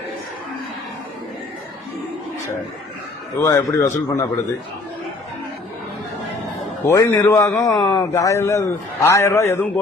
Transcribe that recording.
சரி, ரூபா எப்படி வசூல் பண்ணப்படுது? கோயில் நிர்வாகம் காலையில் 1000 ரூபாய் எதுவும்.